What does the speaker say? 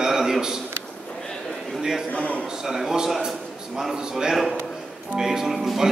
Dar a Dios. Y un día, hermano Zaragoza, hermano tesorero, que ellos son los culpables.